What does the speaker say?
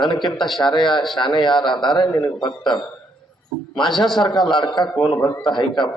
ನನಕ್ಕಿಂತ ಶಾನೆ ಯಾರು ಅದಾರೆ ನಿನಗೆ ಭಕ್ತ? माझ्यासारखा लाडका कोण भक्त आहे का?